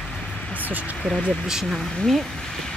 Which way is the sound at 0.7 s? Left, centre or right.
Right.